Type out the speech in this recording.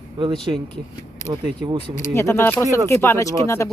Величенькі. Вот эти 8 гривен. Это Ні, там треба просто такі 14, это 20. баночки Треба.